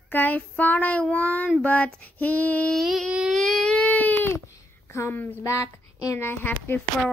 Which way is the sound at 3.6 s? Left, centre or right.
Centre.